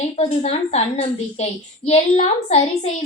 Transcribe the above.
நினைப்பதுதான் தன்னம்பிக்கை. எல்லாம் சரி.